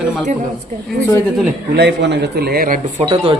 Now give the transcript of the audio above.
ಮಲ್ಪುಗ. So ಇದು ತುಲೆ ಉಲಾಯಿ ಪೋನಾಗ ತುಲೆ ರಡ್ಡು photo.